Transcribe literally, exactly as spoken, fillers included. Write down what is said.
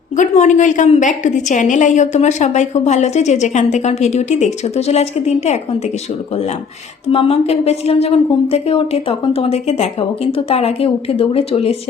Good morning, welcome back to the channel. I hope তোমরা সবাই খুব ভালো আছো, যে যেখান থেকে আমার ভিডিওটি দেখছো। তো চলো, আজকে দিনটা এখন থেকে শুরু করলাম। তো মাম্মামকে ভেবেছিলাম যখন ঘুম থেকে ওঠে তখন তোমাদেরকে দেখাবো, কিন্তু তার আগে উঠে দৌড়ে চলে এসেছি।